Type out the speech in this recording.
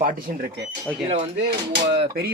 Partition இருக்கு. இதுல வந்து பெரிய.